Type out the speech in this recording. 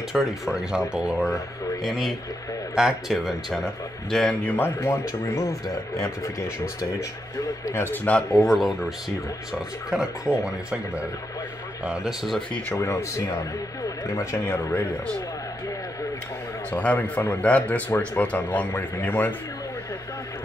30, for example, or any active antenna, then you might want to remove the amplification stage as to not overload the receiver. So it's kind of cool when you think about it. This is a feature we don't see on pretty much any other radios. So having fun with that. This works both on long wave, medium wave.